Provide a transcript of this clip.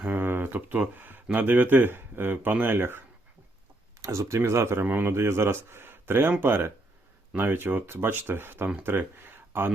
Тобто на 9 панелях з оптимізаторами воно дає зараз 3 ампери. Навіть от бачите, там 3. А